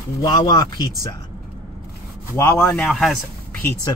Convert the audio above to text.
Wawa Pizza. Wawa now has pizza.